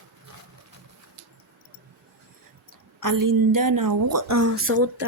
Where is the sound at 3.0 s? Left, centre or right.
Right.